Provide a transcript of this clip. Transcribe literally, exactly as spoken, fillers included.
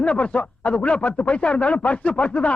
சின்ன பர்சோ, அதுக்குள்ள பத்து பைசா இருந்தாலும் பர்ஸ் பர்ஸ் தான்.